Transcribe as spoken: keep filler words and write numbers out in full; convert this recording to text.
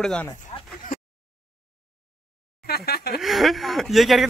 जाना है। ये क्या?